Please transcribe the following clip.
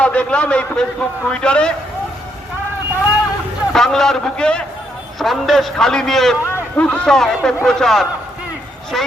দেখলাম এই ফেসবুক টুইটারে বাংলার বুকে সন্দেশ খালি নিয়ে কুৎসা অপপ্রচার। সেই।